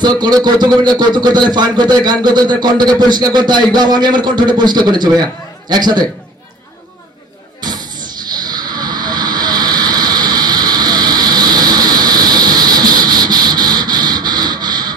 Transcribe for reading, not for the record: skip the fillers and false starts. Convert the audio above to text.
তো কোনো কৌতুক কৌতুক করতে হলে, ফান করতে হলে, গান করতে হলে তার কণ্ঠকে পরিষ্কার করতে হয়। বাবা, আমি আমার কণ্ঠটা পরিষ্কার করেছি ভাইয়া, একসাথে।